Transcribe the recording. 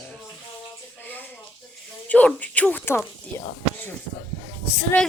George çok tatlı ya. Sıra.